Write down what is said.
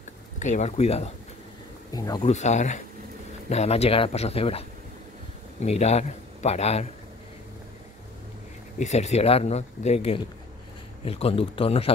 Que llevar cuidado y no cruzar nada más llegar al paso cebra. Mirar, parar y cerciorarnos de que el conductor nos ha